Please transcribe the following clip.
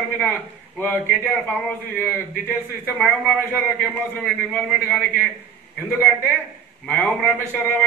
మీద KTR farm house details ఇస్తే మైవం రామేశ్వరరావుకి ఏం అవసరం ఇన్వాల్వ్మెంట్ కానీ? ఎందుకంటే మైవం రామేశ్వరరావు.